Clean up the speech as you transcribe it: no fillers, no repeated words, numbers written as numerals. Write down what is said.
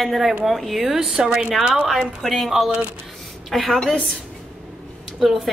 And that I won't use. So right now I'm putting all of, I have this little thing.